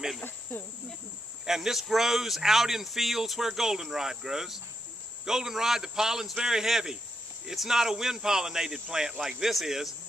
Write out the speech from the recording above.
Isn't it? And this grows out in fields where goldenrod grows. Goldenrod, the pollen's very heavy. It's not a wind-pollinated plant like this is.